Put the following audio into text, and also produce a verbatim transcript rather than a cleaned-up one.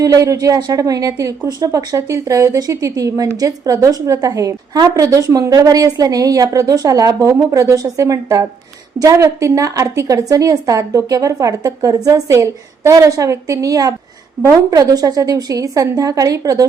जुलै रोजी आषाढ महिन्यातील कृष्ण पक्षातील त्रयोदशी तिथी म्हणजेच प्रदोष व्रत आहे. हा प्रदोष मंगळवारी असल्याने या प्रदोषाला भौम प्रदोष असे म्हणतात. ज्या व्यक्तींना आर्थिक अडचणी असतात, डोक्यावर वाढतं कर्ज असेल, तर अशा व्यक्तींनी या भौम प्रदोषाच्या दिवशी संध्याकाळी प्रदोष.